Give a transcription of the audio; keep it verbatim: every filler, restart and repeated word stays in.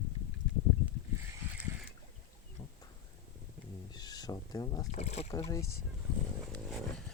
Оп. І що ти у нас тут, покажись?